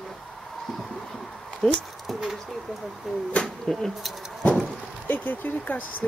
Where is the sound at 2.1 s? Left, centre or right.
Centre.